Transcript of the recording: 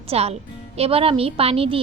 চাল। এবার আমি পানি দিয়ে।